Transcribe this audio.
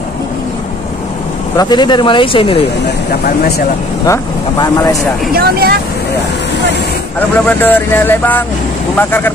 Berarti ini dari Malaysia ini, Le? Kapal Malaysia lah. Hah? Kapal Malaysia. Jangan ya. Iya. Halo brother, ini Lebang membakarkan.